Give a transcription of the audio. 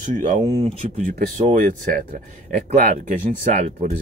a um tipo de pessoa e etc. É claro que a gente sabe, por exemplo,